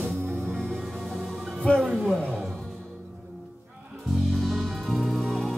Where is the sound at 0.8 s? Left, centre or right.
Centre.